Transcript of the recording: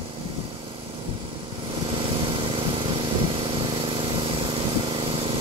(no speech)